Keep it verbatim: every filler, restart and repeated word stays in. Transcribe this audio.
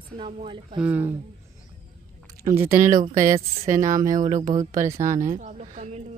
नामों वाले। हम्म जितने लोगों का यस से नाम है वो लोग बहुत परेशान हैं। तो आप लोग कमेंट।